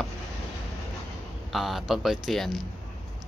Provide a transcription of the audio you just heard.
ต้นเปยเซียน